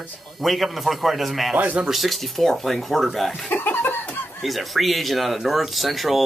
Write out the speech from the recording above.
Wake up in the fourth quarter, doesn't matter. Why is number 64 playing quarterback? He's a free agent out of North Central.